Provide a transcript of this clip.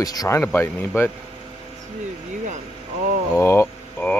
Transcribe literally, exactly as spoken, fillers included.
He's trying to bite me, but... Dude, you got... Oh. Oh, oh.